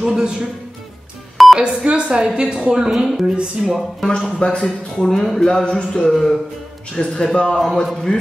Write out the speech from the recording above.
Toujours dessus. Est-ce que ça a été trop long, les 6 mois? Moi je trouve pas que c'était trop long. Là juste, je resterai pas un mois de plus.